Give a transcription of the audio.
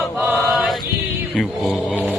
І.